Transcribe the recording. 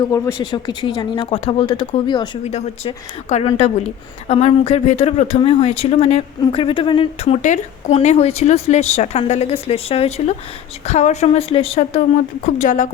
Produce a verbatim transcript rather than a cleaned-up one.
করবো সেসব কিছুই জানি না। কথা বলতে তো খুবই অসুবিধা হচ্ছে। কারণটা বলি, আমার মুখের ভেতরে প্রথমে হয়েছিল, মানে মুখের ভেতরে মানে ঠোঁটের কোণে হয়েছিল শ্লেষ্মা, ঠান্ডা লেগে শ্লেষ্মা হয়েছিল। খাওয়ার সময় শ্লেষ্মা তো খুব জ্বালা।